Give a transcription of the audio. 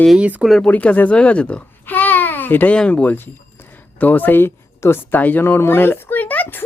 এই স্কুলের পরীক্ষা শেষ হয়ে গেছে তো? হ্যাঁ। এটাই আমি বলছি। তো তাই জন্য ওর মনে স্কুলটা।